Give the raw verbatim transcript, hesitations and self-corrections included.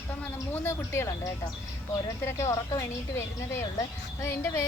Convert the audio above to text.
ഇപ്പം വന്ന് മൂന്ന് കുട്ടികളുണ്ട് കേട്ടോ. അപ്പോൾ ഓരോരുത്തരൊക്കെ ഉറക്കം എണീറ്റ് വരുന്നതേ ഉള്ളൂ. അപ്പോൾ എന്റെ.